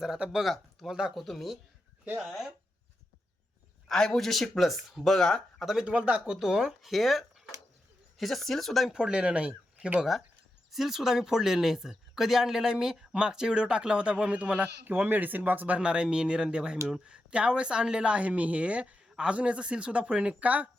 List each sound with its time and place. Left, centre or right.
0.3 s speech: centre
0.9 s speech: centre
1.1 s speech: centre
3.8 s speech: centre
5.8 s speech: centre
8.9 s a woman's voice: centre
10.7 s speech: centre; by 14.7 s right
14.8 s speech: right
15.8 s a woman's voice: centre